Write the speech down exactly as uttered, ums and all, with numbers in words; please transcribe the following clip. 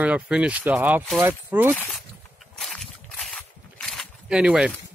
I finished the half-ripe fruit. Anyway,